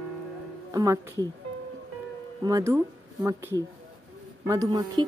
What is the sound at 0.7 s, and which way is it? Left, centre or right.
Speech, centre.